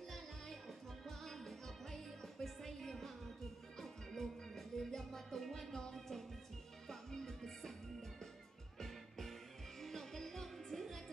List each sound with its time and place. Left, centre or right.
0.1 s music: centre
8.7 s music: centre